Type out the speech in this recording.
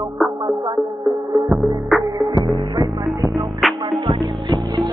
Cock my Glock and picking up that dead bitch. Raise my Nino, cock my Glock and picking.